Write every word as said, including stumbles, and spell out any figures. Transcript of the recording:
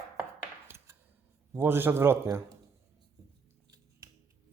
włożyć odwrotnie.